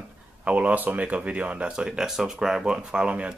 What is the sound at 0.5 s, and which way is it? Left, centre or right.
Speech, right.